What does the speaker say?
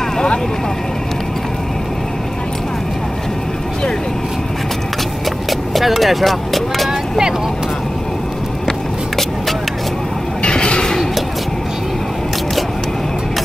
带走点吃。带走。